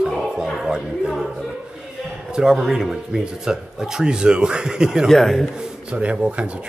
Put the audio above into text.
Flower garden thing or whatever. It's an arboretum, which means it's a tree zoo. You know what I mean? So they have all kinds of